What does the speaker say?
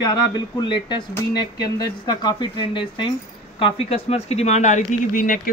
प्यारा बिल्कुल latest V neck के अंदर, जिसका काफ़ी ट्रेंड है इस टाइम। काफ़ी कस्टमर्स की डिमांड आ रही थी कि वी नेक के।